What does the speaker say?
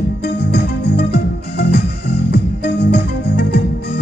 (no speech)